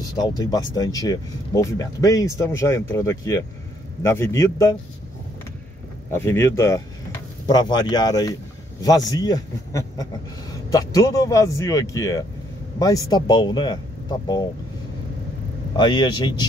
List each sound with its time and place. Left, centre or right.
0.2 s speech: centre
6.1 s speech: centre
15.7 s speech: centre